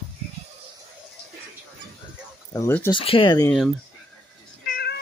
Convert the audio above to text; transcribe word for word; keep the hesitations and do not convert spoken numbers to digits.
I let this cat in.